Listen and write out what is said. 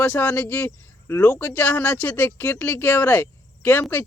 વસાવાની જે લોકચાહના છે તે કેટલી કહેવરાય, કેમ કે.